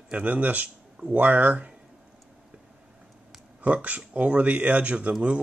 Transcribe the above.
And then this wire hooks over the edge of the